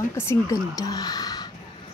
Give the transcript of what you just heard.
Kasing ganda.